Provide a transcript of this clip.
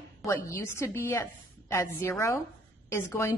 What used to be at 0 is going